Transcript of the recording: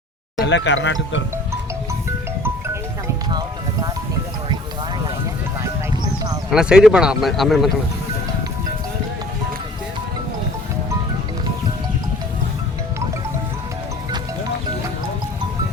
ಎಲ್ಲ ಕರ್ನಾಟಕದವ್ರು. ಅಣ್ಣ, ಸೈಡ್ ಬೇಡ, ಆಮೇಲೆ ಮಾತಾಡೋಣ.